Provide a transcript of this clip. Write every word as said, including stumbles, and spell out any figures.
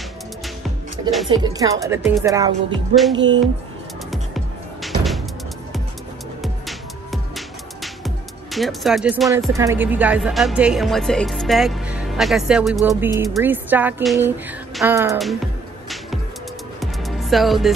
I'm gonna take account of the things that I will be bringing. Yep, so I just wanted to kind of give you guys an update and what to expect. Like I said, we will be restocking. Um, so this